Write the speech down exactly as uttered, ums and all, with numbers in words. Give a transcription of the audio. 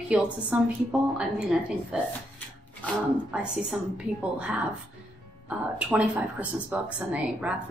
Appeal to some people. I mean, I think that um, I see some people have uh, twenty-five Christmas books and they wrap